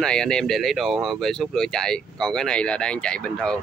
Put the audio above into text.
Này anh em để lấy đồ về xúc rửa chạy, còn cái này là đang chạy bình thường.